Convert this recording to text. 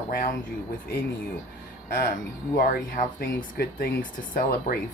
Around you, within you. You already have things, good things to celebrate.